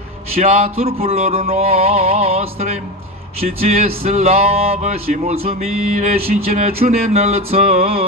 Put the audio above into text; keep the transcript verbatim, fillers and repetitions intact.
Și a trupurilor noastre, și ție slavă și mulțumire și închinăciune înălțăm.